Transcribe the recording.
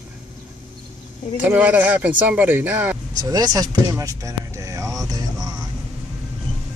Maybe Tell me why that happened, somebody, now! So this has pretty much been our day all day long.